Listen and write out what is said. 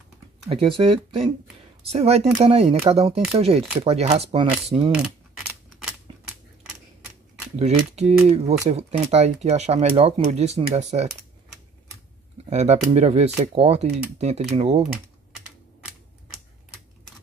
Aqui você vai tentando aí, né? Cada um tem seu jeito. Você pode ir raspando assim, do jeito que você tentar aí que achar melhor. Como eu disse, não der certo. Da primeira vez você corta e tenta de novo.